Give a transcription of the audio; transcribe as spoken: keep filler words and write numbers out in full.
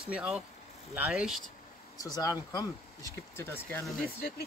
Mir auch leicht zu sagen, komm, ich gebe dir das gerne mit. Du bist wirklich.